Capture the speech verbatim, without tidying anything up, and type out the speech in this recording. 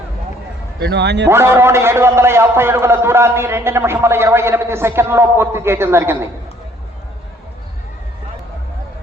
రెండు ఆన్. మూడవ రౌండ్ ఏడు వందల యాభై అడుగుల దూరాన్ని రెండు నిమిషముల ఇరవై ఎనిమిది సెకండ్లలో పూర్తి చేయడం జరిగింది.